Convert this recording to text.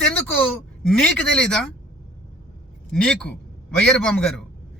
ఎందుకు నీకు తెలీదా? నీకు వయ్యారి బామ్మ గారు.